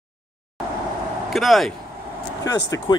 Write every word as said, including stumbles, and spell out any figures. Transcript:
G'day. Just a quick